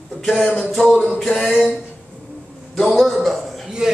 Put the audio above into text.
Came and told him, Cain, don't worry about it.